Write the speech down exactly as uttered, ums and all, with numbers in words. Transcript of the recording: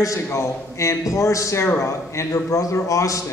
Years ago, and poor Sarah and her brother Austin.